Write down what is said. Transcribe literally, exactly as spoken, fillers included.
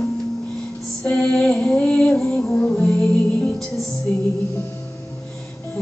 Sailing away to sea.